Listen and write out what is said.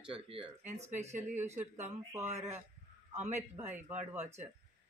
Here. And especially you should come for Amit Bhai, bird watcher.